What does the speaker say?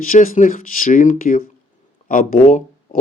Чесних вчинків або